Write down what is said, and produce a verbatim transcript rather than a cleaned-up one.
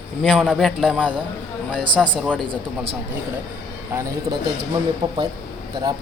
मेहुणा भेटलाय माझा, माझ्या सासरवाडीचा, तुम्हाला सांगतो इकडं. आणि इकडं त्यांचे मम्मी पप्पा आहेत. तर.